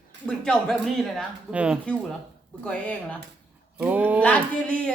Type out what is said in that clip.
บึนเจ้าแบบนี้เลยนะ บึนคิวเหรอ บึนก้อยเองเหรอ โอ้ ร้านเจลี